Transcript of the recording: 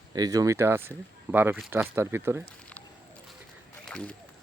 এই জমিটা আছে 12 ফিট রাস্তার ভিতরে।